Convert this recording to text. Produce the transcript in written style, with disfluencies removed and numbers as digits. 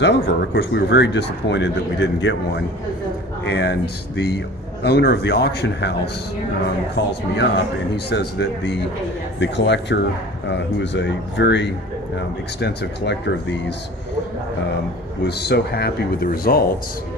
Over, of course, we were very disappointed that we didn't get one, and the owner of the auction house calls me up, and he says that the collector, who is a very extensive collector of these, was so happy with the results.